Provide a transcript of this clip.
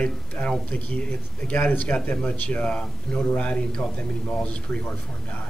I don't think a guy that's got that much notoriety and caught that many balls is pretty hard for him to hide.